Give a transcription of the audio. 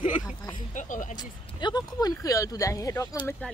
Yo pa konprann kreyòl tou dayè, donk nou mèt pale.